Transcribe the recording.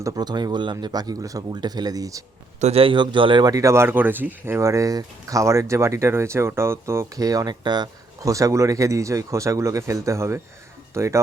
তো প্রথমেই বললাম যে পাখিগুলো সব উল্টে ফেলে দিয়েছে। তো যাই হোক, জলের বাটিটা বার করেছি। এবারে খাবারের যে বাটিটা রয়েছে ওটাও তো খেয়ে অনেকটা খোসাগুলো রেখে দিয়েছে, ওই খোসাগুলোকে ফেলতে হবে। তো এটা।